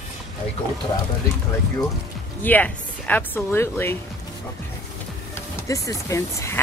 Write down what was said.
I go traveling like you. Yes, absolutely. Okay. This is fantastic.